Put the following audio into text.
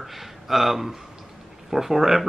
For forever.